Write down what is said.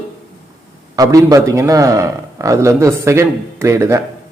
அப்படின்னு பார்த்தீங்கன்னா அதில் வந்து செகண்ட் கிரேடு தான்.